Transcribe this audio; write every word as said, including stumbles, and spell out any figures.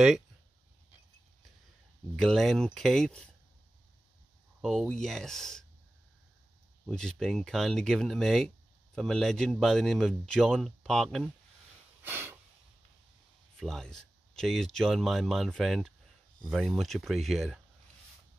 Glen Keith. Oh yes. Which has been kindly given to me from a legend by the name of John Parkin. Flies. Cheers, John, my man friend. Very much appreciated.